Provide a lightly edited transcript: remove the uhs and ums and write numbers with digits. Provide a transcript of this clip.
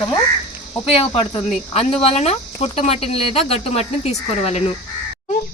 ఉపయోగపడుతుంది. అందువలన పుట్టమట్టిని లేదా గట్టుమట్టిని తీసుకొనవలెను.